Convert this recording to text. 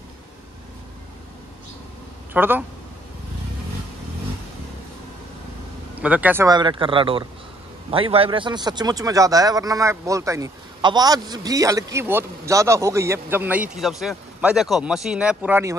छोड़ दो, मतलब कैसे वाइब्रेट कर रहा डोर भाई। वाइब्रेशन सचमुच में ज़्यादा है, वरना मैं बोलता ही नहीं। आवाज़ भी हल्की बहुत ज़्यादा हो गई है जब नई थी जब से। भाई देखो मशीन है पुरानी हो।